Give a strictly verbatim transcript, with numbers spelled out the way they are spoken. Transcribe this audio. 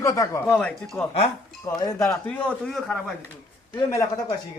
কথা কয়। ক ভাই, তুই ক। হ্যাঁ? ক, এ দাঁড়া, তুইও তুইও খারাপ হয়, তুই তুইও মেলা কথা কইছিস।